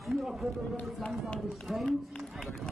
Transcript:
Vierergruppe wird jetzt langsam gesprengt.